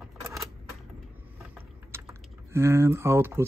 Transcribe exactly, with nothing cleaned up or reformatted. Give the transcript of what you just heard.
And output.